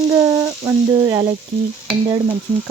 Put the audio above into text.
ಒಂದು ಏಲಕ್ಕಿ, ಒಂದೆರಡು ಮೆಣಸಿನ್ಕಾಯಿ.